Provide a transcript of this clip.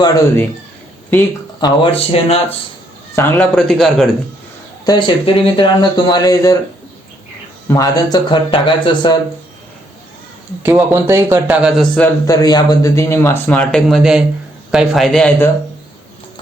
वाढवते, पीक अवर्षणास चांगला प्रतिकार करते. तर शेतकरी मित्रांनो, तुम्हाला जर महाधनचं खत टाकायचं असेल किंवा कोणतंही खत टाकायचं असेल तर या पद्धतीने स्मार्टेकमध्ये काही फायदे आहेत.